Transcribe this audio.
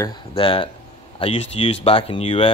That I used to use back in the U.S.